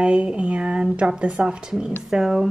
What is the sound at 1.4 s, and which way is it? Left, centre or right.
Speech, centre.